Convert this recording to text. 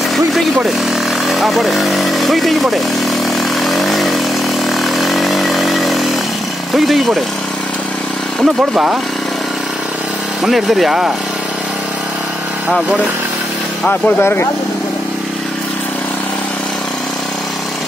தூக்கி தூக்கி போடு. ஆ போடு, தூக்கி தூக்கி போடு, தூக்கி தூக்கி போடு. இன்னும் போடுப்பா. மண்ணு எடுத்துறியா? ஆ போடு, ஆ போடு, இறங்கு.